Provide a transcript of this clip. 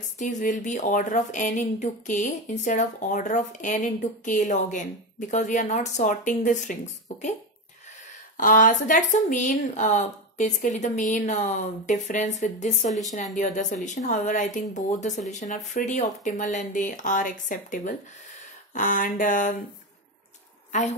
Will be order of n into k instead of order of n into k log n, because we are not sorting the strings. Okay, so that's the main basically the main difference with this solution and the other solution. However, I think both the solution are pretty optimal and they are acceptable. And I